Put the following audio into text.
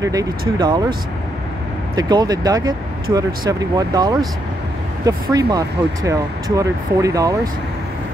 $282. The Golden Nugget, $271. The Fremont Hotel, $240.